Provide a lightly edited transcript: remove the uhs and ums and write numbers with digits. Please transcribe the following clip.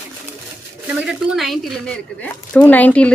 நம்ம கிட்ட 290 ல இருந்தே இருக்குது. 290.